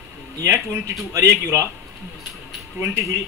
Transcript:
ये है 22 और एक यूरा 23।